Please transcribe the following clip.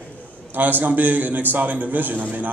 It's going to be an exciting division. I mean,